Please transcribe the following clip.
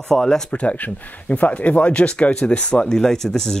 Far less protection. In fact, if I just go to this slightly later, this is a